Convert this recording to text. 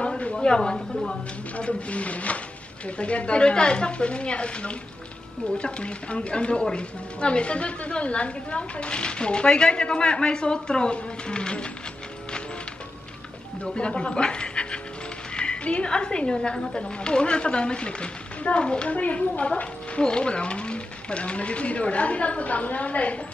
Yawan. Adobo green. Pero sakto na niya aslong. Oo, tsak ni. Ang do orange na. Nami, sa doon lang, kita lang kayo. Oo, kay guys, ito may sore throat. Do, pinakita. Di na, sa inyo na ang tanong. Oo, sa tanong may click. Damo na ba yung bunga ba? Oo, wala akong nagtitiro na. Agi lang po tang na lang.